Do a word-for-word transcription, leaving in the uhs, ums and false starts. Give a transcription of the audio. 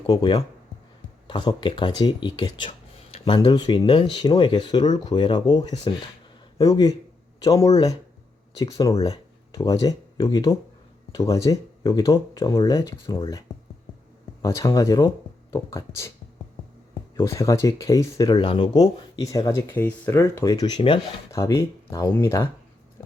거고요. 다섯 개까지 있겠죠. 만들 수 있는 신호의 개수를 구해라고 했습니다. 여기 점올레, 직선올레 두 가지, 여기도 두 가지, 여기도 점올레, 직선올레. 마찬가지로 똑같이 요 세 가지 케이스를 나누고 이 세 가지 케이스를 더해 주시면 답이 나옵니다.